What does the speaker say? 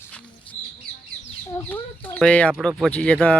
હવે આપણે પહોંચી ગયા હતા.